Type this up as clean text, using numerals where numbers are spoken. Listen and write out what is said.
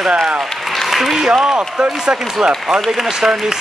It out. 3-all, 30 seconds left. Are they going to start a new